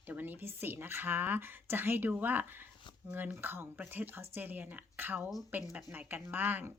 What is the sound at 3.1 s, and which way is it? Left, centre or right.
Speech, right.